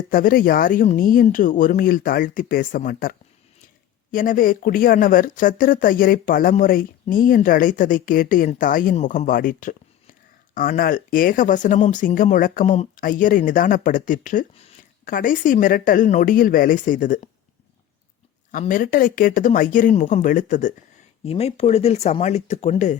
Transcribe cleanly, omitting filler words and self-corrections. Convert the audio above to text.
தவிர யாரையும் நீ என்று ஒருமையில் தாழ்த்தி பேச மாட்டார். எனவே குடியானவர் சத்திரத்தையரை பலமுறை நீ என்று அழைத்ததை கேட்டு என் தாயின் முகம் வாடிற்று. ஆனால் ஏகவசனமும் சிங்க முழக்கமும் ஐயரை நிதானப்படுத்திற்று. கடைசி மிரட்டல் நொடியில் வேலை செய்தது. அம்மிரட்டலை கேட்டதும் ஐயரின் முகம் வெளுத்தது. இமைப்பொழுதில் சமாளித்து கொண்டு,